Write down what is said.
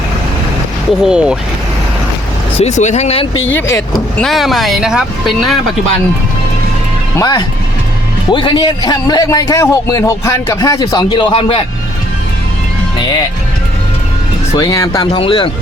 โอ้โห สวย ๆ ทั้งนั้นปี 21 หน้าใหม่นะครับ เป็นหน้าปัจจุบัน มาอุ้ยคันนี้เลขไมล์แค่ 66,000 กับ 52 กิโลครับเพื่อน นี่ สวยงามตามท้องเรื่อง